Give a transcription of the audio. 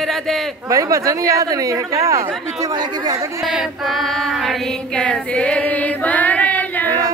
भाई भजन याद नहीं है क्या? पीछे वाले के भी आ। पानी कैसे भर।